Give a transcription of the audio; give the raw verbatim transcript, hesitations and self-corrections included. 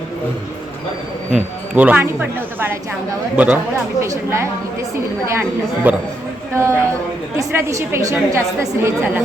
हं, बोला. पाणी पडलं होतं बाळाच्या अंगावर. बरं. त्याच्यामुळे आम्ही पेशंटला इथे सिव्हिलमध्ये आणलं. बरं. तर तिसऱ्या दिवशी पेशंट जास्त सिरियस झाला.